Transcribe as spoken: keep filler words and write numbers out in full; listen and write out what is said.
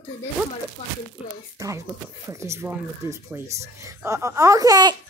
To this motherfucking place. Guys, what the frick is wrong with this place? Uh, okay.